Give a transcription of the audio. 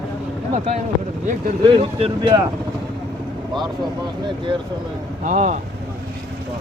એમાં કાંઈ ન ઘટે. એક ધર. 70 રૂપિયા. 1205 ને 1300 ને. હા.